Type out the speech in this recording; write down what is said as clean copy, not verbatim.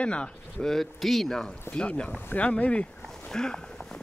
Tina. Tina. Yeah, maybe.